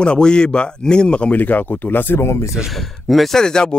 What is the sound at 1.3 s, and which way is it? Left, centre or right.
Speech, left.